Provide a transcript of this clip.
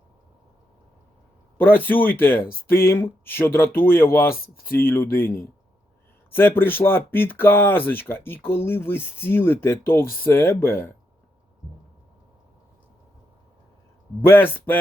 Працюйте з тим, що дратує вас в цій людині. Це прийшла підказочка, і коли ви зцілите то в себе, без